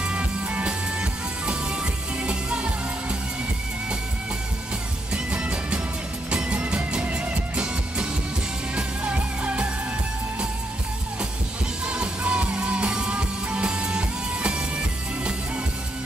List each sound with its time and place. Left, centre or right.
0.0 s music: right
5.1 s music: right
8.7 s music: right
11.8 s music: right